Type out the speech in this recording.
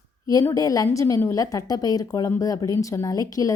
என்னுடைய லஞ்சு மெனுவில் தட்டைப்பயிறு குழம்பு அப்படின்னு சொன்னாலே கீழே.